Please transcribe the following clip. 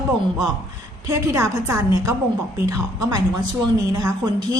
บ่งบอกเทพธิดาพระจันทร์เนี่ยก็บ่งบอกปีเถาะก็หมายถึงว่าช่วงนี้นะคะ คนที่